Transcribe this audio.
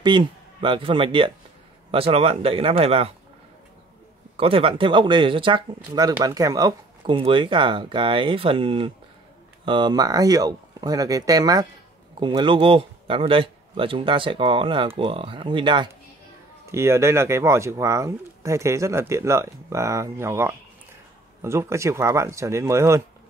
Pin và cái phần mạch điện. Và sau đó bạn đẩy cái nắp này vào. Có thể vặn thêm ốc đây để cho chắc. Chúng ta được bán kèm ốc cùng với cả cái phần mã hiệu hay là cái tem mác cùng cái logo gắn vào đây. Và chúng ta sẽ có là của hãng Hyundai. Thì đây là cái vỏ chìa khóa thay thế rất là tiện lợi và nhỏ gọn, giúp các chìa khóa bạn trở nên mới hơn.